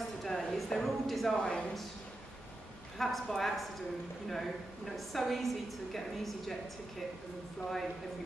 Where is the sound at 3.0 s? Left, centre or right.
Centre.